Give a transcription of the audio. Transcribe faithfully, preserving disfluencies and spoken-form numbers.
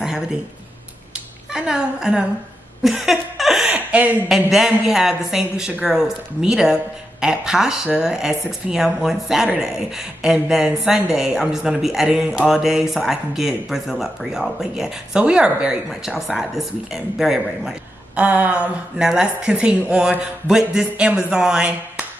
I have a date. I know, I know. and, and then we have the Saint Lucia Girls meetup at Pasha at six P M on Saturday. And then Sunday, I'm just gonna be editing all day so I can get Brazil up for y'all. But yeah, so we are very much outside this weekend. Very, very much. Um, now let's continue on with this Amazon.